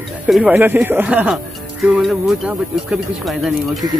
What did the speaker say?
फिर भी फायदा नहीं हुआ। तो मतलब वो था, बट उसका भी कुछ फ़ायदा नहीं हुआ क्योंकि।